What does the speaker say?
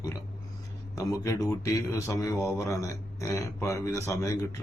നമുക്ക് ഡ്യൂട്ടി സമയം ഓവറാണ്, പിന്നെ സമയം കിട്ടും.